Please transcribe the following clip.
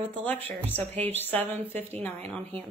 With the lecture, so page 759 on hand.